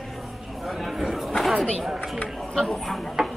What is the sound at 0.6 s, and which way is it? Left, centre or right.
A woman's voice, centre.